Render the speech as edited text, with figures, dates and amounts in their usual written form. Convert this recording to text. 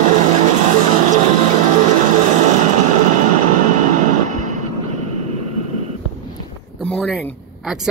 Good morning.